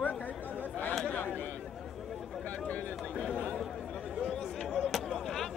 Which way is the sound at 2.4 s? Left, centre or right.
Left.